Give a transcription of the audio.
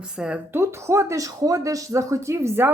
Все. Тут ходиш, ходиш, захотів, взяв.